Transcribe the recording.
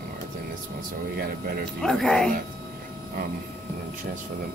Than this one, so we got a better view. Okay. Of the left. I'm gonna transfer them.